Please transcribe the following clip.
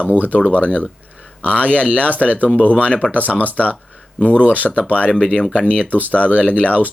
സമൂഹത്തോട് പറഞ്ഞത്? ആകെ എല്ലാ സ്ഥലത്തും ബഹുമാനപ്പെട്ട സമസ്ത 100 വർഷത്തെ പാരമ്പര്യം, കണ്ണിയത്ത് ഉസ്താദ് അല്ലെങ്കിൽ ആ.